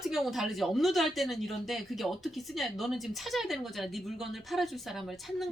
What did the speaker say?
같은 경우는 다르지. 업로드 할 때는 이런데 그게 어떻게 쓰냐. 너는 지금 찾아야 되는 거잖아. 네 물건을 팔아줄 사람을 찾는.